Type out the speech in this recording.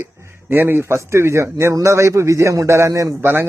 నేను ఈ ఫస్ట్ విజయం, నేను ఉన్న వైపు విజయం ఉండాలని నేను బలంగా.